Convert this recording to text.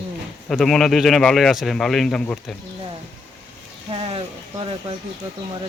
তো মনে হয় দুজনে ভালোই আছিলেন, ভালো ইনকাম করতেন। না, হ্যাঁ, পরে কয় কি, তোমার।